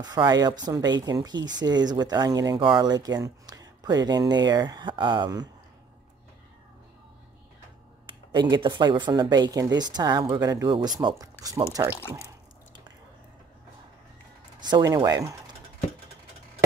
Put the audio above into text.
Fry up some bacon pieces with onion and garlic and put it in there and get the flavor from the bacon. This time we're going to do it with smoked turkey. So anyway,